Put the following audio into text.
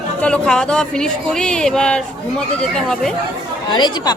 চলো খাওয়া দাওয়া ফিনিশ করি, এবার ঘুমাতে যেতে হবে। আর এই যে।